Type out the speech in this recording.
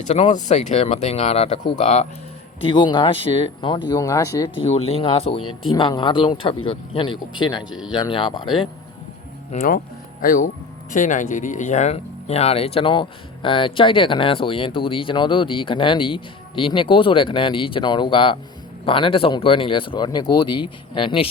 ကျွန်တော်စိတ်ထဲမသင်္ကာတာတစ်ခုကဒီကို98နော်ဒီကို98ဒီကို45ဆိုရင်ဒီမှာ5တလုံးထပ်ပြီးတော့ညနေကိုဖြည့်နိုင်ခြေအရမ်းများပါတယ်နော်အဲ့ကိုဖြည့်နိုင်ခြေဒီအရမ်းများတယ်ကျွန်တော်အဲကြိုက်တဲ့ဂဏန်းဆိုရင်သူဒီကျွန်တော်တို့ဒီဂဏန်းဒီဒီ29ဆိုတဲ့ဂဏန်းဒီကျွန်တော်တို့ကဘာနဲ့တစုံတွဲနေလဲဆိုတော့29ဒီအဲ2